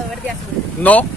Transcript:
Verde azul. No.